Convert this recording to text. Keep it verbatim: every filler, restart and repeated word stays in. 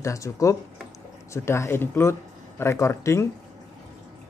Sudah cukup, sudah include recording.